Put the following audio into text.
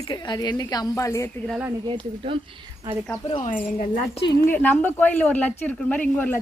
அது என்றைக்கு அம்பாள் ஏற்றுக்கிறாளோ அன்றைக்கி ஏற்றுக்கிட்டோம். அதுக்கப்புறம் எங்கள் லட்சு இங்கே நம்ம கோயிலில் ஒரு லட்சம் இருக்கிற மாதிரி இங்கே ஒரு.